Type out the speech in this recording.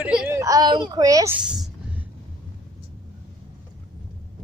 Chris.